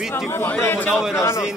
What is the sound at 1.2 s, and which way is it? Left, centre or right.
Speech, left.